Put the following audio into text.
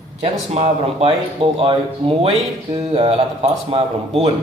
អញ្ចឹងស្មើ8បូកឲ្យ1គឺលទ្ធផលស្មើ9។